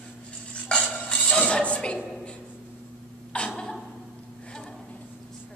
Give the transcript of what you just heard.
Don't touch me!